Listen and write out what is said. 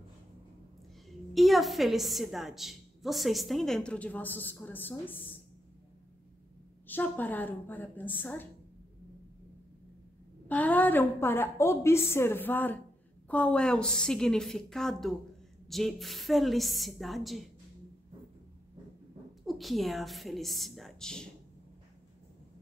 E a felicidade? Vocês têm dentro de vossos corações? Já pararam para pensar? Pararam para observar qual é o significado de felicidade? O que é a felicidade?